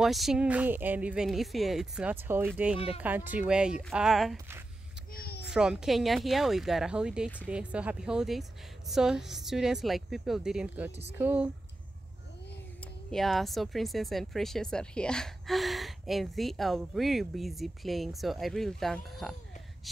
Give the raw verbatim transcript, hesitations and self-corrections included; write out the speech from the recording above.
Watching me, and even if it's not holiday in the country where you are from, Kenya here we got a holiday today, so happy holidays. So students, like people didn't go to school. Yeah, so Princess and Precious are here and they are really busy playing, so I really thank her.